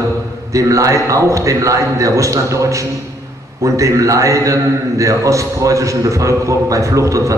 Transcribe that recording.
Auch dem Leiden der Russlanddeutschen und dem Leiden der ostpreußischen Bevölkerung bei Flucht und